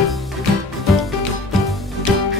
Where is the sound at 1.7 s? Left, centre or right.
Centre.